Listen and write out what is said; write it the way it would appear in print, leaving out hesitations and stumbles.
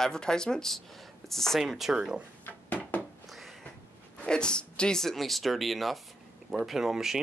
Advertisements. It's the same material. It's decently sturdy enough for a pinball machine.